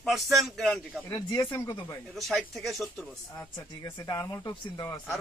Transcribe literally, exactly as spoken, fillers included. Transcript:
Percent guarantee কাপড়। এটার GSM কত ভাই? এটা ষাট থেকে সত্তর বছর। আচ্ছা ঠিক আছে, এটা আরমোল টপসিন দেওয়া আছে।